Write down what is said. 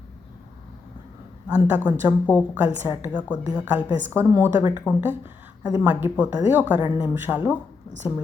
అంతా కొంచెం పోపు కలిసేట్టుగా కొద్దిగా కలిపేసుకొని మూత పెట్టుకుంటే అది మగ్గిపోతుంది. ఒక 2 నిమిషాలు సిమ్లో.